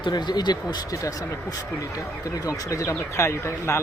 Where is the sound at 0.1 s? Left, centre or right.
Left.